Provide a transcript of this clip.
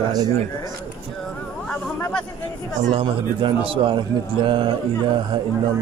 العالمين. اللهم ثبتنا عند السؤال مثل لا إله إلا الله.